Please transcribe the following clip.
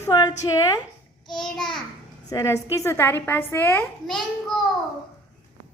ફળ છે? કેળા. સરસ. કીશું, તારી પાસે? મેંગો.